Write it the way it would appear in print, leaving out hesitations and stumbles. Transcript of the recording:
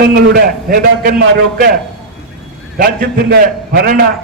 ങ്ങളുടെ നേതാക്കന്മാരൊക്കെ രാജ്യത്തിന്റെ ഭരണ.